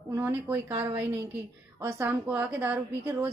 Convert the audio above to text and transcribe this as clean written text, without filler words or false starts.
उन्होंने कोई कार्रवाई नहीं की और शाम को आके दारू पी के रोज।